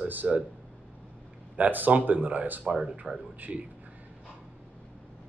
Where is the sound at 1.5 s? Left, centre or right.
Right.